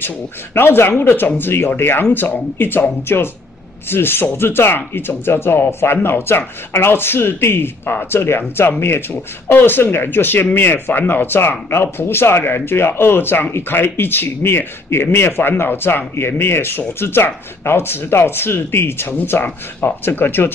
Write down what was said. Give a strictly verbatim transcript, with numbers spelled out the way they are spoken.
除。然后染污的种子有两种，一种就是所知障，一种叫做烦恼障。啊，然后次第把这两障灭除。二圣人就先灭烦恼障，然后菩萨人就要二障一开一起灭，也灭烦恼障，也灭所知障，然后直到次第成长。啊，这个就。